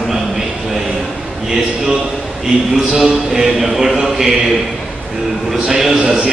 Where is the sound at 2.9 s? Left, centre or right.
Centre.